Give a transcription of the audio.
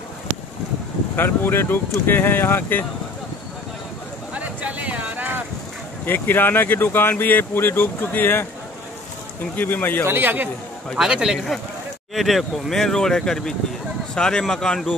घर पूरे डूब चुके हैं यहाँ के। अरे चले यार। ये किराना की दुकान भी ये पूरी डूब चुकी है, इनकी भी मैया हो चलिए आगे चुकी है। आगे चलेगा। ये देखो मेन रोड है करबी की है, सारे मकान डूब।